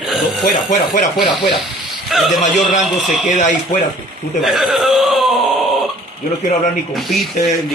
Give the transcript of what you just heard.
No, fuera, fuera, fuera, fuera, fuera. El de mayor rango se queda ahí, fuera tú. Tú te vas. Yo no quiero hablar ni con Peter, ni